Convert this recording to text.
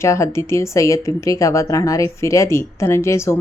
हद्दीतील सय्यद पिंपरी गावात राहणारे फिर्यादी धनंजय.